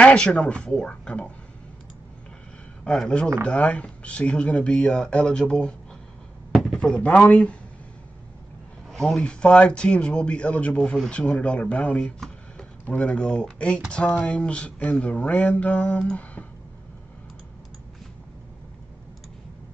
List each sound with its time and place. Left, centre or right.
0.0 s speech: centre
3.4 s speech: centre
6.5 s a sound: centre
6.8 s speech: centre
8.9 s speech: centre